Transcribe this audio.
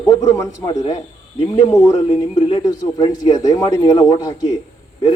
ಒಬ್ಬೊಬ್ಬರು ಮನಸ್ಸು ಮಾಡಿದ್ರೆ ನಿಮ್ಮ ನಿಮ್ಮ ಊರಲ್ಲಿ ನಿಮ್ಮ ರಿಲೇಟಿವ್ಸು, ಫ್ರೆಂಡ್ಸ್ಗೆ ದಯಮಾಡಿ ನೀವೆಲ್ಲ ಓಟ್ ಹಾಕಿ. ಬೇರೆ.